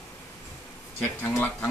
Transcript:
เช็คทั้ง